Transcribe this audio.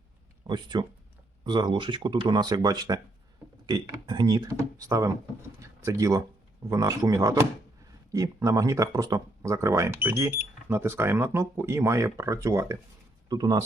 Ось цю заглушечку. Тут у нас, як бачите, такий гніт. Ставимо це діло в наш фумігатор і на магнітах просто закриваємо. Тоді натискаємо на кнопку, і має працювати. Тут у нас